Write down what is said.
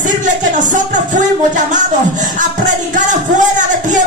Decirle que nosotros fuimos llamados a predicar afuera de tiempo.